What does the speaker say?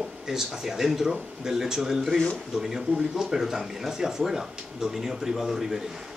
Es hacia adentro del lecho del río, dominio público, pero también hacia afuera, dominio privado ribereño.